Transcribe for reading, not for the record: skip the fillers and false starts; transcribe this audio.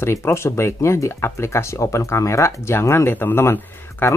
Pro sebaiknya di aplikasi Open Camera jangan deh teman-teman. Karena